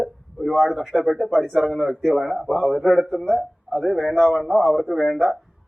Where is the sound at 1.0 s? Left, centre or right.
Centre.